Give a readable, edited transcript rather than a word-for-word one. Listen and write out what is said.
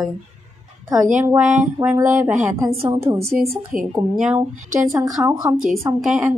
Thời gian qua, Quang Lê và Hà Thanh Xuân thường xuyên xuất hiện cùng nhau trên sân khấu, không chỉ song ca ăn.